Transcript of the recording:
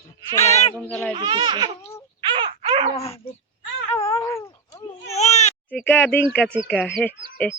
চুলায় আগুন জ্বালায় দিতেছে। চিকা দিঙ্কা চিকা হে।